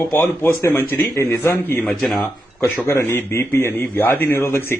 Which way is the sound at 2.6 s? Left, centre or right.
Left.